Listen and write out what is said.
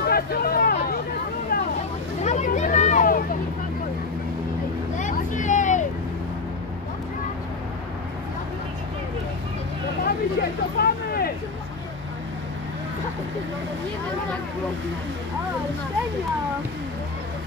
Cofamy się, cofamy!